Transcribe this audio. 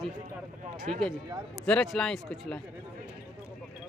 जी, ठीक है जी, ज़रा चलाएं इसको, चलाएं।